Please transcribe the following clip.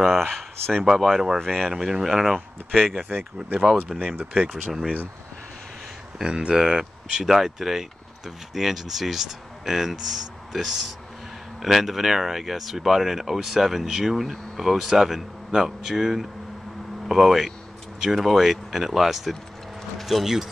Saying bye-bye to our van, and we didn't, I don't know, the pig, I think, they've always been named the pig for some reason. And she died today. The engine seized, and this, an end of an era, I guess. We bought it in 07, June of 07. No, June of 08. June of 08, and it lasted. Film you.